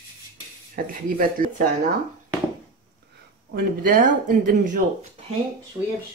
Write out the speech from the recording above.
هاد الحبيبات تاعنا ونبداو ندمجو في الطحين شوية بشوية.